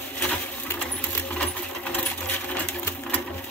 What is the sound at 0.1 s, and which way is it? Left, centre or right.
Sewing machine, centre.